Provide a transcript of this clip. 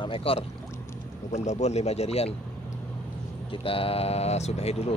6 ekor babon-babon 5 jarian. Kita sudahi dulu.